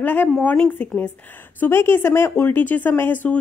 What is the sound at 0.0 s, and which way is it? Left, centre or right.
Speech, left.